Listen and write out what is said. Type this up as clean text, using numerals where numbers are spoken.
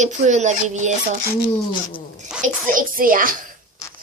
표현하기 위해서. XX야.